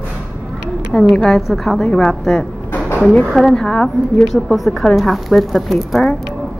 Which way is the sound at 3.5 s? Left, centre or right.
Centre.